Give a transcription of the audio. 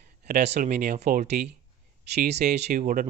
WrestleMania 40. She says she wouldn't.